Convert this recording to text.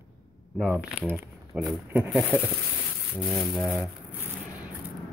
Knobs, yeah, whatever. And then